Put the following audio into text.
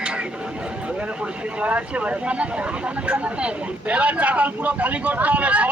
এবার চাতাল পুরো খালি করতে হবে।